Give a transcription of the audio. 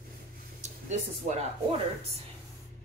This is what I ordered.